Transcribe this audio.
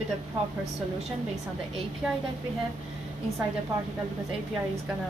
The proper solution based on the API that we have inside the PartiQL, because API is gonna